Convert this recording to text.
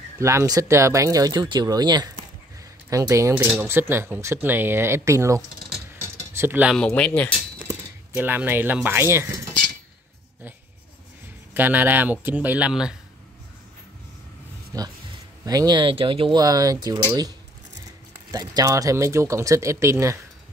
Lam xích bán cho chú 1,5 triệu nha. Ăn tiền cọng xích nè, cọng xích này Estin luôn. Xích lam 1 mét nha. Cái lam này lam bãi nha. Đây. Canada 1975 nè. Rồi, bán cho chú 1,5 triệu. Tại cho thêm mấy chú cọng xích Estin nha.